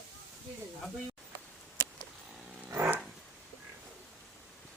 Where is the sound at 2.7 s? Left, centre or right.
Right.